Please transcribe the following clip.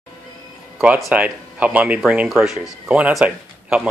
Go outside, help mommy bring in groceries. Go on outside. Help mommy.